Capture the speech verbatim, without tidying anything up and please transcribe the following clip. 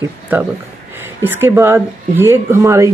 मुताबिक। इसके बाद ये हमारी।